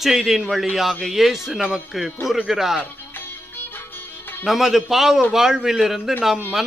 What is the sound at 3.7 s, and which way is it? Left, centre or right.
Music, left.